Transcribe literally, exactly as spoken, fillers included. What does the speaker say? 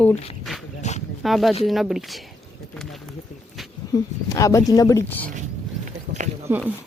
ફૂલ. આ બાજુ નબળી છે. હમ, આ બધી નબળી જ છે. હમ.